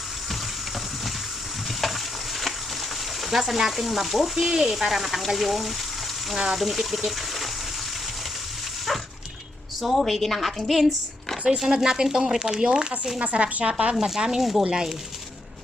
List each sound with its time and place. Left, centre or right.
3.2 s speech: centre
8.9 s dog: centre
9.8 s speech: centre
11.4 s speech: centre
14.3 s speech: centre